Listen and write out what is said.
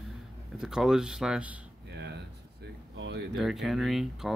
It's a college slash. Yeah, that's sick. Oh, yeah, Derrick Henry.